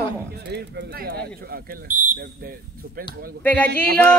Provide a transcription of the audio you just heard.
Sí, pero decía aquel de suspenso o algo. Pegallilo.